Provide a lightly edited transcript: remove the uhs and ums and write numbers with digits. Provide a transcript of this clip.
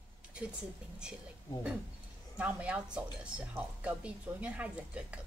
去吃冰淇淋。然后我们要走的时候，隔壁桌，因为他一直在对隔。